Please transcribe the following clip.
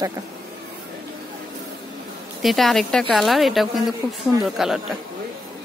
টাকা। এটা আরেকটা কালার, এটাও কিন্তু খুব সুন্দর কালারটা।